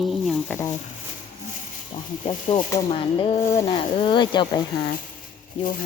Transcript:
มีอิหยังก็ได้ ให้เจ้าโชคเจ้าหมานเด้อนะเอ้ย เจ้าไปหาอยู่หา